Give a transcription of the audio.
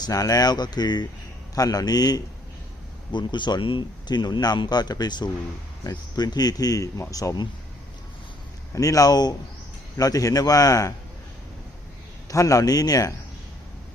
สนาแล้วก็คือท่านเหล่านี้ บุญกุศลที่หนุนนำก็จะไปสู่ในพื้นที่ที่เหมาะสม อันนี้เราจะเห็นได้ว่า ท่านเหล่านี้เนี่ย